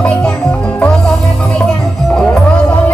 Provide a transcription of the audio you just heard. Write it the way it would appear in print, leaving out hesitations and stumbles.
Ika, bos online Mama Ika, bos.